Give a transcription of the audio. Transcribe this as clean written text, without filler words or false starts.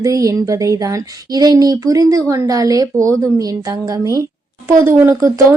என்பதை தான். இதை நீ புரிந்து கொண்டாலே போதும் என் தங்கமே. அப்போது உனக்கு.